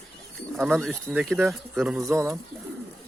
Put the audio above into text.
Hemen üstündeki de kırmızı olan.